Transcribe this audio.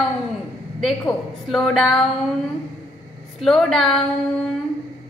देखो, slow down, slow down.